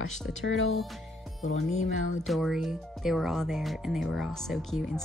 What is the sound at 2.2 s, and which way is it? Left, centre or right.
Speech, centre.